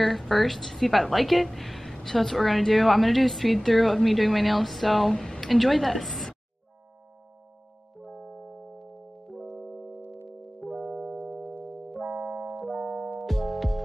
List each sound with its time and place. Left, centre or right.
0.0 s a woman's voice: centre
5.1 s speech: centre
5.4 s a woman's voice: centre
8.1 s music: right
8.7 s music: centre
11.6 s keyboard: centre
12.2 s music: centre